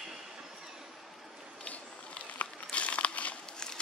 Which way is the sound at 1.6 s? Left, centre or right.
Left.